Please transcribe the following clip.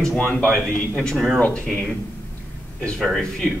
Won by the intramural team is very few.